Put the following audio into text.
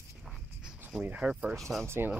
It's gonna be her first time seeing a